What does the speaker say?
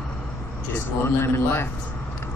Just one lemon left.